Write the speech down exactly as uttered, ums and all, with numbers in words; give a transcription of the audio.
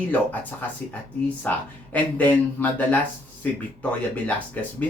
At saka si Ahtisa. And then, madalas si Victoria Velasquez.